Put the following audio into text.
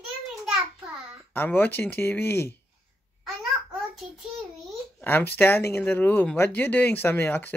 Doing that? I'm watching TV. I'm not watching TV. I'm standing in the room. What you doing, Sami?